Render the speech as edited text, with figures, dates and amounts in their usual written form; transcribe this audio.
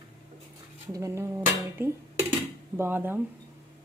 இது மாதிரி 100 வாட்டி பாதாம்.